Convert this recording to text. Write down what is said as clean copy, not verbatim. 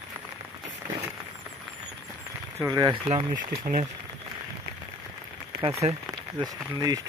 চলে আসলাম স্টেশনের কাছে, সামনে।